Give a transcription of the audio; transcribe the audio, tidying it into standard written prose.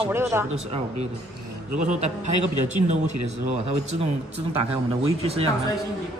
256的。全部都是256的。如果说在拍一个比较近的物体的时候，它会自动打开我们的微距摄像头。